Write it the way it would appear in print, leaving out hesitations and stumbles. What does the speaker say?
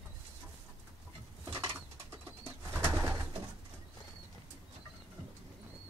(no speech)